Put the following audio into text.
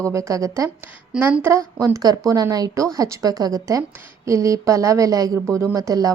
ತಗೋಬೇಕಾಗತ್ತೆ. ನಂತರ ಒಂದು ಕರ್ಪೂರನ ಇಟ್ಟು ಹಚ್ಚಬೇಕಾಗತ್ತೆ. ಇಲ್ಲಿ ಪಲಾವ್ ಎಲೆ ಆಗಿರ್ಬೋದು ಮತ್ತು.